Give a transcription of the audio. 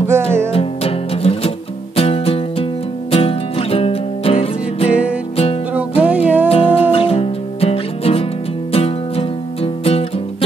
Другая. Ты теперь другая.